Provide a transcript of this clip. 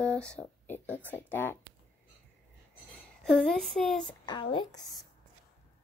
So it looks like that. So this is Alex.